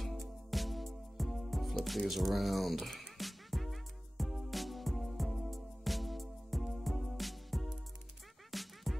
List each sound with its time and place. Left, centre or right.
0.0 s music: centre